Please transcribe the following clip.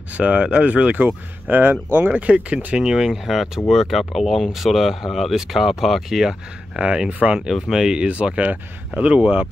So that is really cool. And I'm going to keep continuing to work up along sort of this car park here. In front of me is like a little